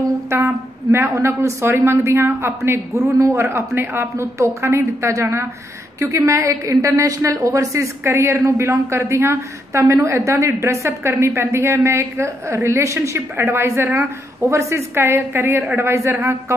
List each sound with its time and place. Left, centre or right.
0.3 s a woman's voice: right